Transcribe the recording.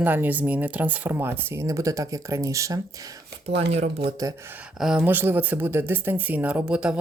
Зміни, трансформації. Не буде так, як раніше в плані роботи. Можливо, це буде дистанційна робота.